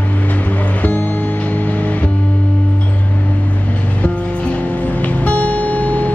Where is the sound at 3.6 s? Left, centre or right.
Left.